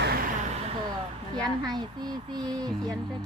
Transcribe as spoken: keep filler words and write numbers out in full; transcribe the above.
บอก เขียนให้ซี่ซี่เขียนใส่